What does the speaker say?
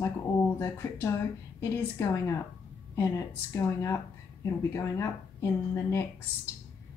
Like all the crypto, it is going up, and it's going up. It'll be going up in the next